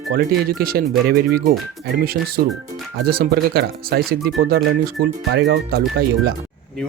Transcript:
Quality education wherever we go. Admission सुरू. आजच संपर्क करा. साई सिद्धी पोद्दार लर्निंग स्कूल, पारेगाव, तालुका येवला.